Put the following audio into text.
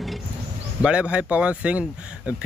बड़े भाई पवन सिंह।